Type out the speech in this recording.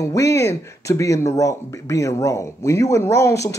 When to be in the wrong, being wrong. When you in wrong, sometimes.